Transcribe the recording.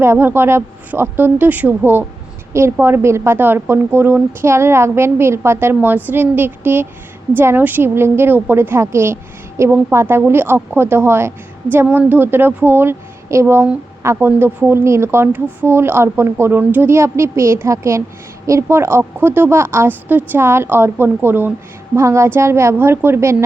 ব্যবহার করা অত্যন্ত শুভ। এরপর বেলপাতা অর্পণ করুন। খেয়াল রাখবেন বেলপাতার মসৃণ দিকটি যেন শিবলিঙ্গের উপরে থাকে এবং পাতাগুলি অক্ষত হয়। যেমন ধুতরো ফুল এবং আকন্দ ফুল, নীলকণ্ঠ ফুল অর্পণ করুন যদি আপনি পেয়ে থাকেন। এরপর অক্ষত বা আস্ত চাল অর্পণ করুন। ভাঙা চাল ব্যবহার করবেন না।